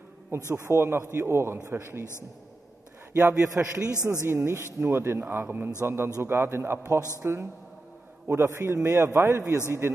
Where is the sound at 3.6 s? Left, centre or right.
Right.